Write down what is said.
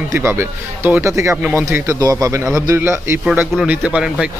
শান্তি পাবে। তো ওইটা থেকে আপনি মন থেকে একটা দোয়া পাবেন। আলহামদুলিল্লাহ এই প্রোডাক্টগুলো নিতে পারেন ভাই।